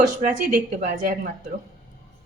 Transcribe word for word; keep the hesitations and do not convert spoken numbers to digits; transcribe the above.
কোষ প্রাচীর দেখতে পাওয়া যায় একমাত্র।